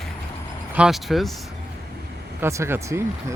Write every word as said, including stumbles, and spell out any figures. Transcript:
First phase কাছাকাছি।